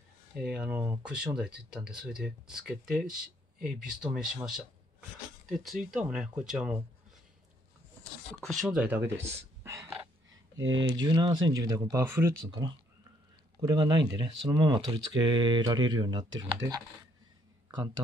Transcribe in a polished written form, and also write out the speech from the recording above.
クッション材って言ったんで、それでつけて、ビス止めしました。で、ツイーターもね、こちらもクッション材だけです。17センチみたいなバッフルっつうのかな。これがないんでね、そのまま取り付けられるようになってるんで、簡単。